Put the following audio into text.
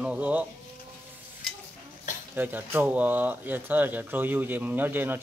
No xwb. Yog cov raug, yog txhob cov raug yug ces mus nyob ze no.